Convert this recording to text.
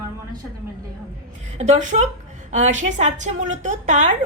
আমার মনের সাথে মিললেই হবে। দর্শক, সে চাচ্ছে মূলত তার